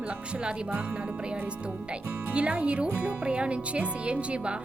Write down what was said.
లక్షలాది వాహనాలు ప్రయాణిస్తూ ఉంటాయి. ఇలా ఈ రూట్లో ప్రయాణించే సిఎన్జి.